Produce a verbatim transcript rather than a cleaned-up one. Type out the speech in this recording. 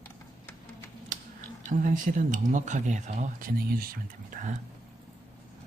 항상 실은 넉넉하게 해서 진행해 주시면 됩니다.